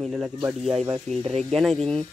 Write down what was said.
ඉල්ලලා තිබ්බා DIY filter එක ගැන. ඉතින්.